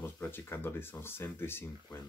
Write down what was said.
Estamos praticando a lição 150.